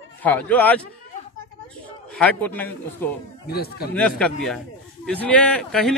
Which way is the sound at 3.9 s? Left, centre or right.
Centre.